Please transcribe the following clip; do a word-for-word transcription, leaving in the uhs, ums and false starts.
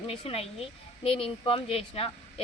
Admission అయ్యి నేను inform చేసిన.